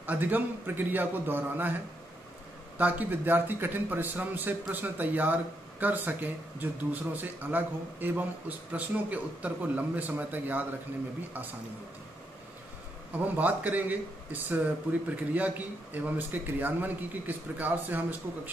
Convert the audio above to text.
अधिगम प्रक्रिया को दोहराना है ताकि विद्यार्थी कठिन परिश्रम से प्रश्न तैयार कर सकें जो दूसरों से अलग हो एवं उस प्रश्नों के उत्तर को लंबे समय तक याद रखने में भी आसानी होती है। अब हम बात करेंगे इस पूरी प्रक्रिया की एवं इसके क्रियान्वयन की कि किस प्रकार से हम इसको कक्षा।